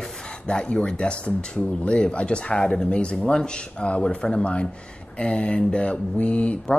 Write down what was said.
That you are destined to live. I just had an amazing lunch with a friend of mine, and we brought